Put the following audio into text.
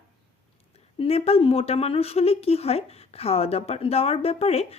নেপাল মোটা মানুষ হলে কি হয়, খাওয়া দাওয়ার ব্যাপারে।